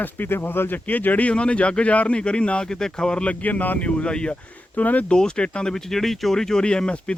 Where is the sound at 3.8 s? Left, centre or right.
Left.